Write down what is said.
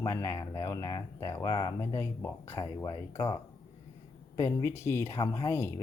มานานแล้วนะ แต่ว่าไม่ได้บอกใครไว้ก็ เป็นวิธีทำให้